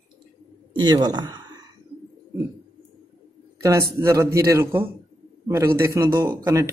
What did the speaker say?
ये वाला गणेश, जरा धीरे रुको, मेरे को देखने दो कनेक्ट।